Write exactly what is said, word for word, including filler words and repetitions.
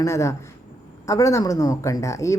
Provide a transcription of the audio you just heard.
അതാ അവിടെ നമ്മൾ നോക്കണ്ട. ഈ.